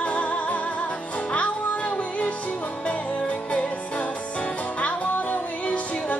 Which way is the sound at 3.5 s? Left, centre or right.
Left.